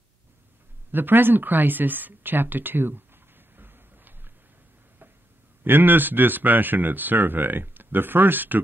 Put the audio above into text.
The Present Crisis, Chapter 2. In this dispassionate survey, the first to